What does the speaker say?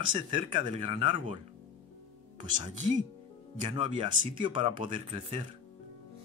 Cerca del gran árbol, pues allí ya no había sitio para poder crecer.